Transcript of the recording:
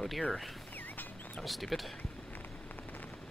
Oh dear. That was stupid.